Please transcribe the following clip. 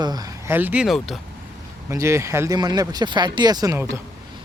Healthy नव्हतं. म्हणजे healthy म्हणण्यापेक्षा फॅटी असं नव्हतं.